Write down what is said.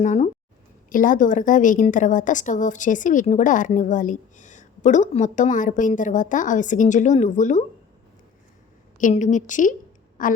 ఇలా దోరగా వేగిన తర్వాత స్టవ్ ఆఫ్ చేసి వీటిని కూడా ఆరనివ్వాలి. ఇప్పుడు మొత్తం ఆరిపోయిన తర్వాత అవిసె గింజలు, నువ్వులు, ఎండుమిర్చి.